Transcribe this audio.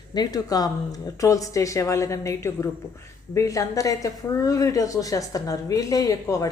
Negative trolls చేసే వాళ్ళు కానీ నెగిటివ్ గ్రూప్, వీళ్ళందరూ అయితే ఫుల్ వీడియో చూసేస్తున్నారు. వీళ్ళే ఎక్కువ.